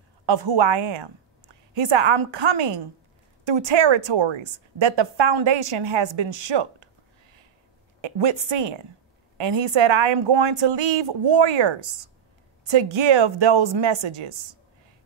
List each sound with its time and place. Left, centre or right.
0.3 s a woman's voice: right
8.0 s a woman's voice: right